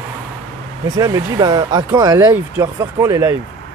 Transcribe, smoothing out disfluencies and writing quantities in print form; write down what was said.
Priscilla me dit, ben, à quand un live? Tu vas refaire quand les lives?